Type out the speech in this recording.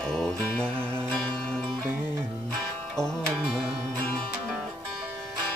Holding on and on.